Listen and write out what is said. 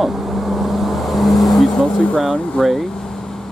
He's mostly brown and gray.